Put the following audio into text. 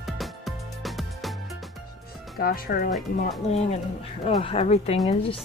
Gosh, her like mottling and oh, everything is just